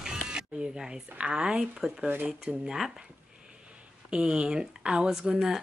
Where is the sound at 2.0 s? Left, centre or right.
Right.